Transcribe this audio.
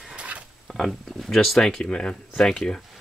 I'm just thank you, man. Thank you.